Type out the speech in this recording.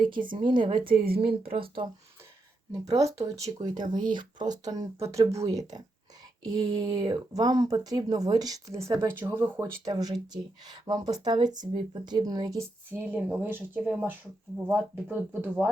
Великі зміни, ви цих змін просто не просто очікуєте, ви їх просто не потребуєте. І вам потрібно вирішити для себе, чого ви хочете в житті. Вам поставити собі потрібно якісь цілі, новий життєвий маршрут побудувати.